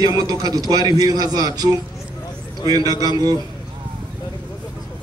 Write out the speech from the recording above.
Iyo modoka dutwareho inka zacu, twendaga ngo.